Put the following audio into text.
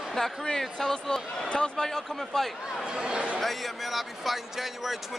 Now, Kareem, tell us about your upcoming fight. Hey, yeah, man, I'll be fighting January